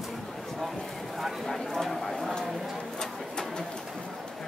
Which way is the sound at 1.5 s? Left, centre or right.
Centre.